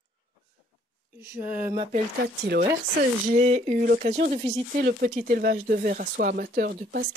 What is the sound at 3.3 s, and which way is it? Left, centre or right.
Speech, right.